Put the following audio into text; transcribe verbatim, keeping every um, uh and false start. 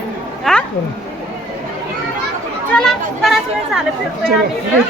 हा? चला, बराच वेळ झाला फिरतोय आम्ही इकडं.